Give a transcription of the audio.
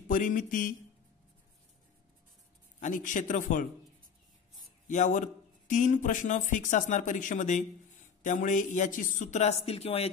परिमिती आणि क्षेत्रफळ यावर 3 प्रश्न फिक्स असणार परीक्षेमध्ये. त्यामुळे याची सूत्र असतील किंवा.